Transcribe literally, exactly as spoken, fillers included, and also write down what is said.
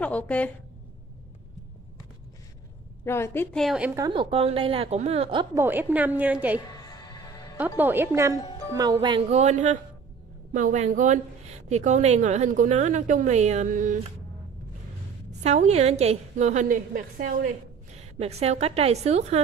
Là ok. Rồi tiếp theo em có một con, đây là cũng Oppo ép năm nha anh chị. Oppo ép năm màu vàng gold ha. Màu vàng gold. Thì con này ngoại hình của nó nói chung là um, xấu nha anh chị. Ngoại hình này, mặt sau này, mặt sau có trầy xước ha.